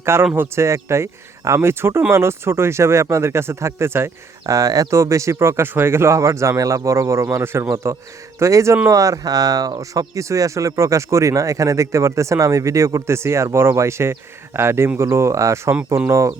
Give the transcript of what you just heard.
কারণ হচ্ছে একটাই, আমি ছোট মানুষ, ছোট হিসাবে আপনাদের কাছে থাকতে চাই। এত বেশি প্রকাশ হয়ে গেল আবার ঝামেলা বড় বড় মানুষের মতো। তো এই জন্য আর সব কিছুই আসলে প্রকাশ করি না। এখানে দেখতে পারতেছেন আমি ভিডিও করতেছি, আর বড় ভাই সে ডিমগুলো সম্পূর্ণ।